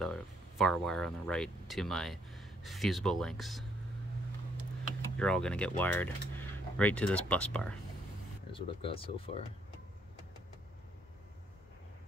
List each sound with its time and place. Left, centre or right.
0.0 s speech: centre
5.1 s speech: centre
8.5 s speech: centre